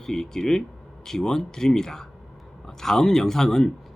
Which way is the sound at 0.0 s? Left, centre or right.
Centre.